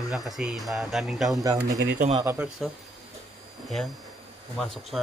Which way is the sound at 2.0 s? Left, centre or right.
Right.